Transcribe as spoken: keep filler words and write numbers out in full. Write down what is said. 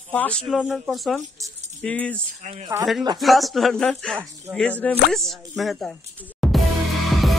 Fast learner person. He is very fast learner. His name is Mehta.